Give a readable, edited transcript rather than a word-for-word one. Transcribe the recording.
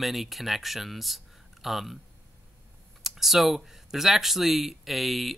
Many connections. So there's actually a